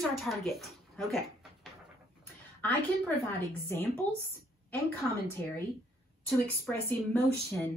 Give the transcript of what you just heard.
Our target. Okay. I can provide examples and commentary to express emotion.